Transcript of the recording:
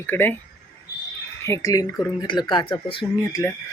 इकडे हे क्लीन करून घेतलं, काचापासून घेतल्या.